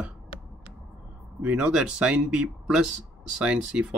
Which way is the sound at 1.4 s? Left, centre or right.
Right.